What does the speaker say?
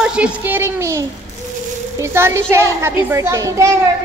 She's kidding me. She's only saying happy birthday. Today her.